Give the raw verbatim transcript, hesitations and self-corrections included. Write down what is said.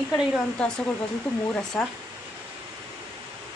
ಈ ಕಡೆ ಇರುವಂಥ ಹಸುಗಳು ಬಂದ್ಬಿಟ್ಟು ಮೂರು ಹಸ.